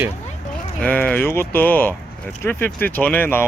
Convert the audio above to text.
예, 요것도 350 전에 나온.